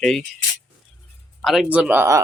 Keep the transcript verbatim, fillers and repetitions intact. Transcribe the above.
এই আরেকজন।